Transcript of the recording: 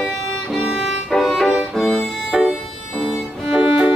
(no speech)